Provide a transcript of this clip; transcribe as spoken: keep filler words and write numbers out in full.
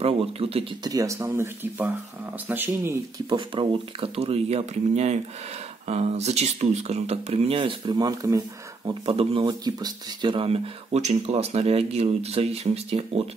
Проводки. Вот эти три основных типа оснащения и типов проводки, которые я применяю, зачастую, скажем так, применяю с приманками вот подобного типа, с твистерами. Очень классно реагируют в зависимости от